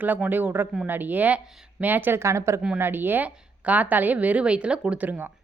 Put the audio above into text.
கொண்டு போய் விட்றதுக்கு முன்னாடியே, மேய்ச்சலுக்கு அனுப்புறதுக்கு முன்னாடியே காத்தாலேயே வெறும் வயிற்றுல கொடுத்துருங்க.